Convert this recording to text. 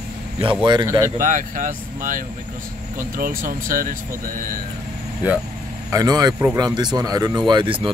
You have wiring diagram? And the back has my, because control some settings for the. Yeah, I know I programmed this one. I don't know why this not.